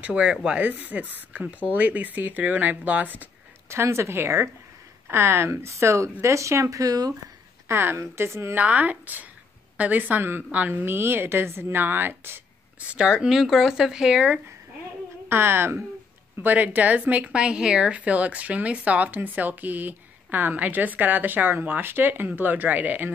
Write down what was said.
to where it was. It's completely see-through and I've lost tons of hair. So this shampoo does not, at least on me, it does not start new growth of hair. But it does make my hair feel extremely soft and silky. I just got out of the shower and washed it and blow dried it, and